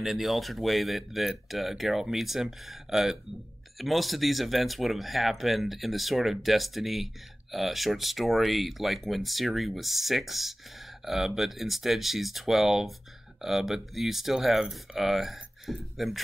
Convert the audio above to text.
In the altered way that Geralt meets him. Most of these events would have happened in the Sword of Destiny short story, like when Ciri was 6, but instead she's 12. But you still have them.